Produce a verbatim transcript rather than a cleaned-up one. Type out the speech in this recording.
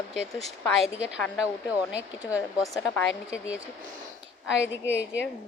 যেহেতু পায়ের দিকে ঠান্ডা উঠে অনেক কিছু বস্তাটা পায়ের নিচে দিয়েছি। আর এদিকে এই যে।